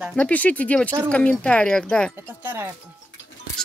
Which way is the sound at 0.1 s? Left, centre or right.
Left.